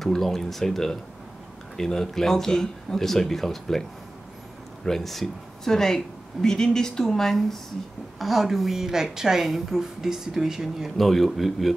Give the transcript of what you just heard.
Too long inside the anal glands. That's why it becomes black, rancid. So like within these 2 months, how do we like try and improve this situation here? No, you.